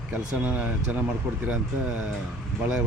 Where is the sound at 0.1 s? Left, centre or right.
Centre.